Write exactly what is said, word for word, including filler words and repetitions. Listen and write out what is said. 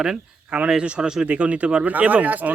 পারেন, খামারে এসে সরাসরি দেখেও নিতে পারবেন এবং। আসলে।